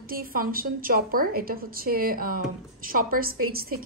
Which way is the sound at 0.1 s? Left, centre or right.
Right.